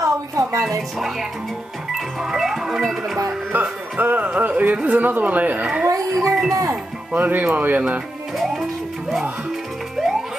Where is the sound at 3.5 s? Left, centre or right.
Right.